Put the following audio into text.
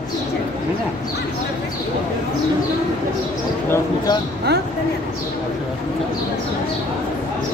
Mine.